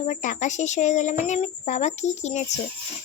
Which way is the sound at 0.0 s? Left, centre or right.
Left.